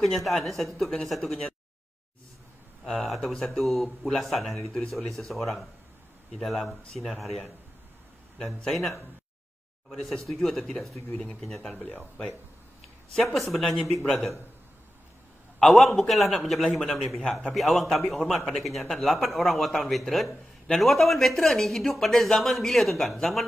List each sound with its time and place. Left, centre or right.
0.0 s speech: centre
3.1 s speech: centre
8.7 s speech: centre
11.7 s a man's voice: centre
13.1 s speech: centre
15.6 s a man's voice: centre
17.6 s speech: centre